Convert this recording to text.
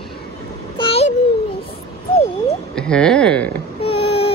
হ্যাঁ।